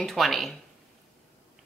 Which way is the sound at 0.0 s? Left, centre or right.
Centre.